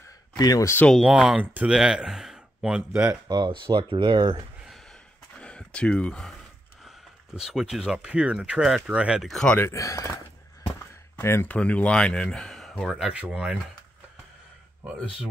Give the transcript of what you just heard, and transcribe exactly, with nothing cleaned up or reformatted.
Being it was so long to that one, that uh, selector there, to the switches up here in the tractor, I had to cut it and put a new line in, or an extra line. Well, this is